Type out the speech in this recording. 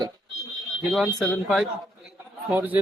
017540।